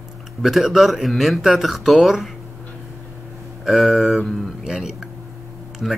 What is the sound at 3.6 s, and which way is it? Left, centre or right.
Speech, centre.